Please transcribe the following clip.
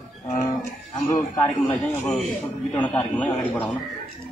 हाम्रो कार्यक्रमलाई चाहिँ अब वितरण कार्यक्रमलाई अगाडि बढाउन।